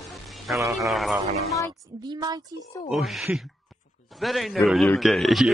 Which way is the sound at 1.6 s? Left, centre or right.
Centre.